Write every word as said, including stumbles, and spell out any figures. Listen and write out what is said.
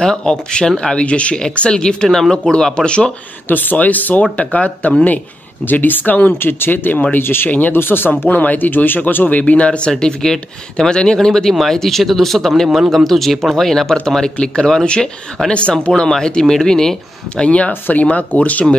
Option આવી જશે. Excel gift નામનો કોડ વાપરશો તો સોએ સો ટકા તમને જે ડિસ્કાઉન્ટ છે તે મળી જશે. અહીંયા દોસ્તો, સંપૂર્ણ માહિતી જોઈ શકો છો, વેબિનાર સર્ટિફિકેટ તેમજ અન્ય ઘણી બધી માહિતી છે. તો દોસ્તો, તમને મનગમતું જે પણ હોય એના પર તમારે ક્લિક કરવાનું છે અને સંપૂર્ણ માહિતી મેળવીને અહીંયા ફ્રીમાં કોર્સ.